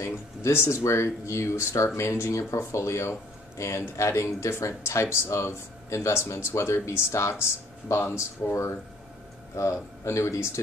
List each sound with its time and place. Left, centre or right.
0.0 s speech: left